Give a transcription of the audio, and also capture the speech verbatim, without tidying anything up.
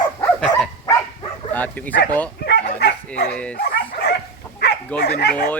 At yung isa po, uh, this is Golden Boy.